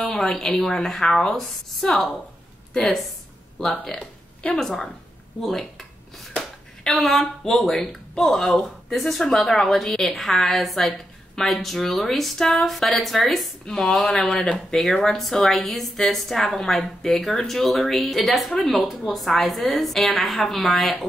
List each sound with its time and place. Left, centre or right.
0.2 s a woman's voice: centre
3.8 s a sound: centre
4.6 s a woman's voice: centre
6.3 s a sound: centre
7.0 s a woman's voice: centre
13.7 s a woman's voice: centre